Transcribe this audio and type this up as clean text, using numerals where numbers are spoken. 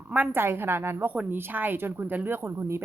มั่นใจขนาดนั้นว่าคนนี้ใช่ จนคุณจะเลือกคนคนนี้